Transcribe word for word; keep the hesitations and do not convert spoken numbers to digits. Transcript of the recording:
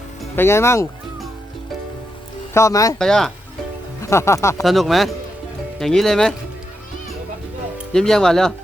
เป็นไงมั่ง ชอบไหมกย่า สนุกไหม อย่างนี้เลยไหม เยี่ยมเยี่ยมก่อนเร็ว。